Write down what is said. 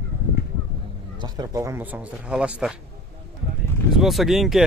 Жактырып калган болсоңуздар, аласыздар. Биз болсо кийинки.